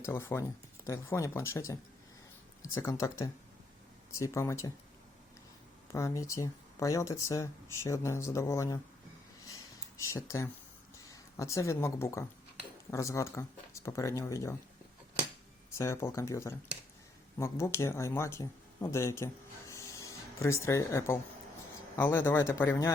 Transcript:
Телефоні. В телефоні, планшеті. Це контакти цій пам'яті. Паяти — це ще одне задоволення. Ще те. А це від MacBook. Розгадка з попереднього відео. Це Apple комп'ютери. MacBook, iMac, ну, деякі пристрої Apple. Але давайте порівняємо.